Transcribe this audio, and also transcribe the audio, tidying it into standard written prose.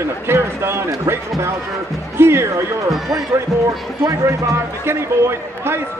Of Karis Dunn and Rachel Boucher. Here are your 2024-2025 McKinney Boyd High